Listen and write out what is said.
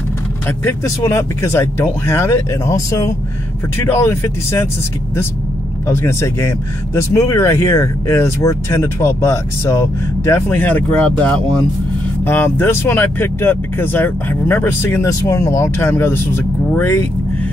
I picked this one up because I don't have it, and also for $2.50, this I was gonna say game. This movie right here is worth 10 to 12 bucks, so definitely had to grab that one. This one I picked up because I remember seeing this one a long time ago. This was a great